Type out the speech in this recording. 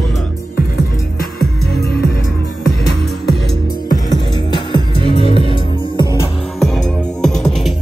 Hold up.